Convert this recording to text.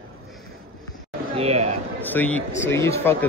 Yeah. So you just fucking.